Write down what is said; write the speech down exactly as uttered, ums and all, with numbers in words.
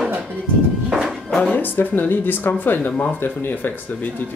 Your ability to eat? Uh, yes, definitely. Discomfort in the mouth definitely affects the ability to